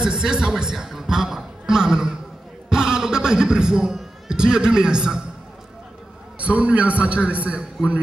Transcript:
Sɛ 6 hours a mpa aba. Maame no paa no bɛba Hebrifoɔ ti yɛ 13. Sɛ wo nua nsa kyerɛ ne sɛ onua.